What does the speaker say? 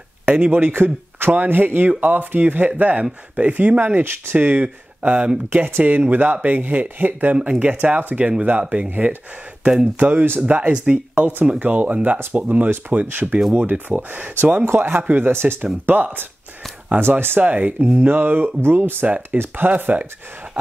Anybody could try and hit you after you've hit them, but if you manage to get in without being hit, hit them and get out again without being hit, then that is the ultimate goal, and that's what the most points should be awarded for. So I'm quite happy with that system, but as I say, no rule set is perfect.